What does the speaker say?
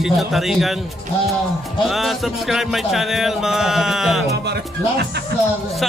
Sitio Tarigan. Subscribe my channel, mga Last.